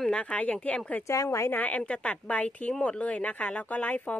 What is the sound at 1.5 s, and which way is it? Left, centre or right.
A woman's voice, left.